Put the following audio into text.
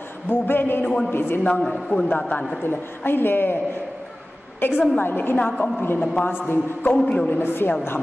Bu beh nei nahonpi jeh in nang kon da tan kati le. Ahile, exam lai le ina kaumpi le na pass ding, kaumpi lou le na fail ding ham.